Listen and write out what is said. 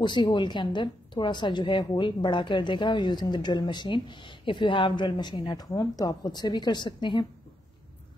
उसी होल के अंदर थोड़ा सा जो है होल बड़ा कर देगा using the drill machine. If you have drill machine at home तो आप खुद से भी कर सकते हैं।